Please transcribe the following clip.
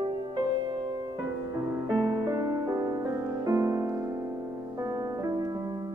(no speech)